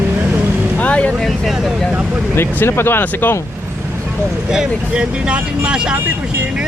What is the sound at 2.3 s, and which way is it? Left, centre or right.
Speech, left.